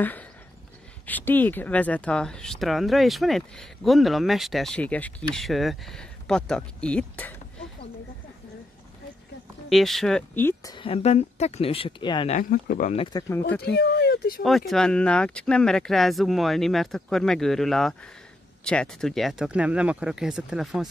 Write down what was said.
Stég vezet a strandra, és van egy, gondolom, mesterséges kis patak itt. És itt ebben teknősök élnek, megpróbálom nektek megmutatni. Ott, jaj, ott is vannak. Ott vannak, csak nem merek rá zoomolni, mert akkor megőrül a chat, tudjátok, nem akarok ehhez a telefonhoz.